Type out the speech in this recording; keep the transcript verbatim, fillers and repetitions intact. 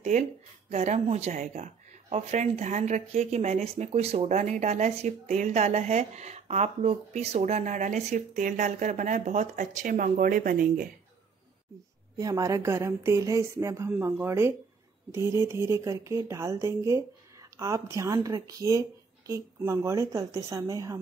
तेल गरम हो जाएगा। और फ्रेंड ध्यान रखिए कि मैंने इसमें कोई सोडा नहीं डाला है, सिर्फ तेल डाला है। आप लोग भी सोडा ना डालें, सिर्फ तेल डालकर बनाएं, बहुत अच्छे मंगोड़े बनेंगे। ये हमारा गरम तेल है, इसमें अब हम मंगोड़े धीरे धीरे करके डाल देंगे। आप ध्यान रखिए कि मंगोड़े तलते समय हम।